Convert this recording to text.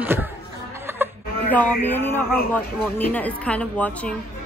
You all, me and Nina are watching, well, Nina is kind of watching.